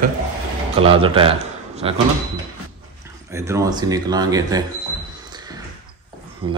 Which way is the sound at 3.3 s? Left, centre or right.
Centre.